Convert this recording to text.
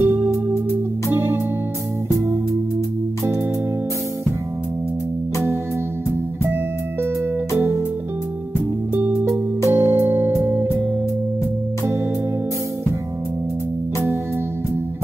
(no speech)